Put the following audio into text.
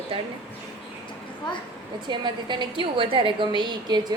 બતાડને. પછી એમાંથી તને કયું વધારે ગમે એ કહેજો.